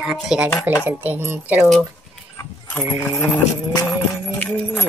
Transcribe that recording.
हाथी राजा को ले चलते हैं, चलो।